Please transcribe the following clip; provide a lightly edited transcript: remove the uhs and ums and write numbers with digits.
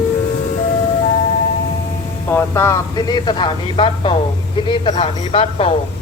โปรดทราบที่นี่สถานีบ้านโป่ง ที่นี่สถานีบ้านโป่ง